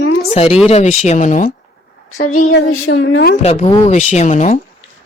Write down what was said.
శరీర విషయమును, శరీర విషయమును, ప్రభువు విషయమును.